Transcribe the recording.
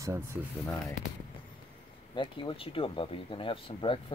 Senses than I. Mecky, what you doing, Bubba? You gonna have some breakfast?